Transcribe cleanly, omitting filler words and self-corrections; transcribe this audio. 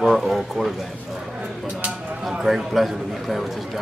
Old quarterback. But it's a great blessing to be playing with this guy.